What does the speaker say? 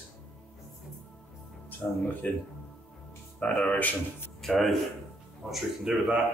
Turn looking that direction. Okay, what we can do with that.